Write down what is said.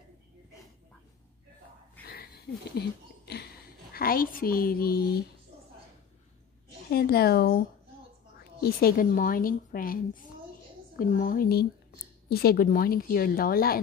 Hi, sweetie. Hello. You say good morning, friends. Good morning. You say good morning to your Lola.